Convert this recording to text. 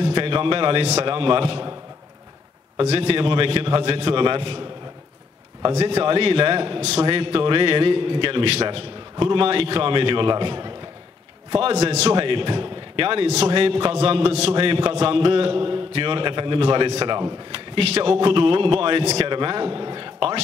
Peygamber Aleyhisselam var. Hazreti Ebu Bekir, Hazreti Ömer, Hazreti Ali ile Suheyb de oraya yeni gelmişler. Hurma ikram ediyorlar. Faze Suheyb, yani Suheyb kazandı, Suheyb kazandı diyor Efendimiz Aleyhisselam. İşte okuduğum bu ayet-i kerime arş